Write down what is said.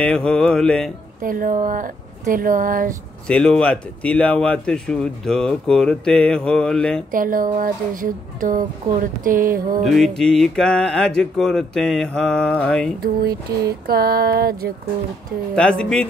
হলে, তিলাওয়াত শুদ্ধ করতে হলে, তেলাওয়াত শুদ্ধ করতে হলে দুইটি কাজ করতে হয়। দুইটি কাজ করতে। তাজবিদ।